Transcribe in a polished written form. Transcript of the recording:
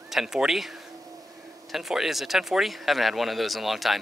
1040? 1040, is it 1040? I haven't had one of those in a long time.